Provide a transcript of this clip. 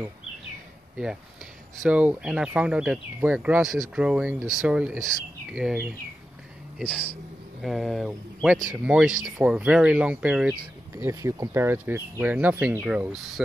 Yeah. So, and I found out that where grass is growing, the soil is wet, moist for a very long period if you compare it with where nothing grows.